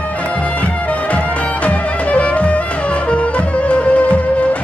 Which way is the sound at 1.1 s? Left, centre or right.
Left.